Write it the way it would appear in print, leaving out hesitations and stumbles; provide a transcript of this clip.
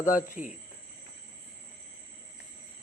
कदाचित.